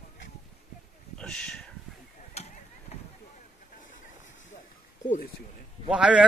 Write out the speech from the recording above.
よし。こうですよね。我还有。